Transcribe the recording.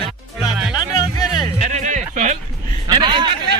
अरे रे सोहेल, अरे।